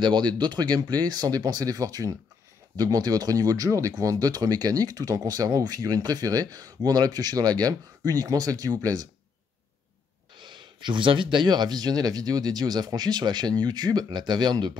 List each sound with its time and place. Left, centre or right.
0.0 s speech: right
10.3 s speech: right